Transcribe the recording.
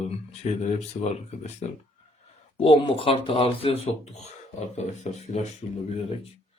Şeyler hepsi var arkadaşlar. Bu Onvo kartı arızaya soktuk arkadaşlar, flash yolla bilerek.